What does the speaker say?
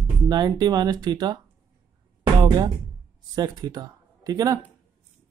90 minus theta क्या हो गया, सेक थीटा, ठीक है ना।